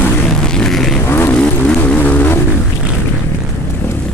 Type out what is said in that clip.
(no speech)